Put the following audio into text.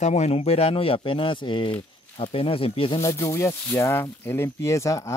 Estamos en un verano y apenas empiezan las lluvias, ya él empieza a